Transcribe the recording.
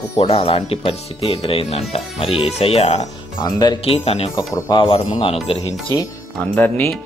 కూడా అలాంటి పరిస్థితి ఎదురైందంట. మరి యేసయ్య అందరికీ తన యొక్క కృపావరమును అనుగ్రహించి అందరినీ